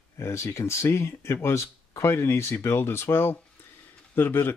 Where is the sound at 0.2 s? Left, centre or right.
Left.